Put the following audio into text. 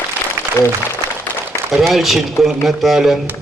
Ральченко Наталя.